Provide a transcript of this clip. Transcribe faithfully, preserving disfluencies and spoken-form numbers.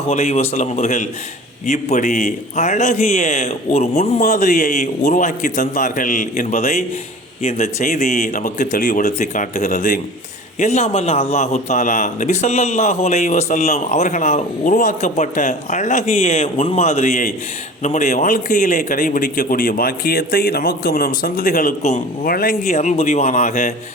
அலைஹி வஸல்லம் அவர்கள் இப்படி அழகிய ஒரு முன்மாதிரியை உருவாக்கி தந்தார்கள் என்பதை இந்த செய்தி நமக்கு தெளிவுபடுத்தி காட்டுகிறது. எல்லாம் வல்ல அல்லாஹு தாலா நபி ஸல்லல்லாஹு அலைஹி வஸல்லம் அவர்களால் உருவாக்கப்பட்ட அழகிய முன்மாதிரியை நம்முடைய வாழ்க்கையிலே கடைபிடிக்கக்கூடிய பாக்கியத்தை நமக்கும் நம் சந்ததிகளுக்கும் வழங்கி அருள் புரிவானாக.